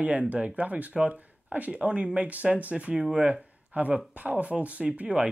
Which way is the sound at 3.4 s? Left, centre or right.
Right.